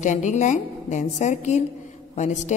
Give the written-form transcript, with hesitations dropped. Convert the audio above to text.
Standing line, then circle, one.